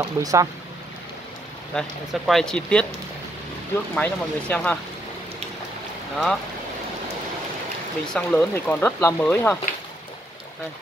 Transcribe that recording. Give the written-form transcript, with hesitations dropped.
Bình xăng. Đây, em sẽ quay chi tiết trước máy cho mọi người xem ha. Đó. Bình xăng lớn thì còn rất là mới ha. Đây.